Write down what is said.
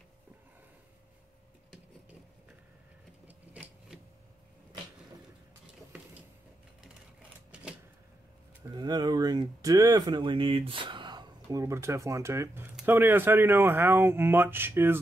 And that O-ring definitely needs a little bit of Teflon tape. Somebody asked, how do you know how much is